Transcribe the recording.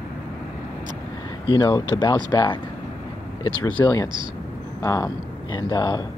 You know, to bounce back, it's resilience. And